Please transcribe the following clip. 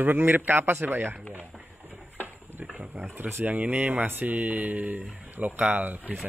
Mirip kapas ya Pak ya? Iya. Mirip kapas. Terus yang ini masih lokal, bisa.